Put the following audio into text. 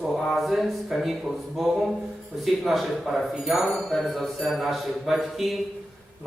Оази, з канікул з Богом, усіх наших парафіян, перш за все наших батьків,